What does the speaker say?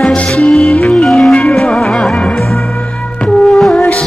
心愿。多。